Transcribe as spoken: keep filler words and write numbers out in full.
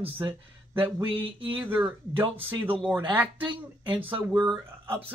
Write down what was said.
That, that we either don't see the Lord acting, and so we're upset.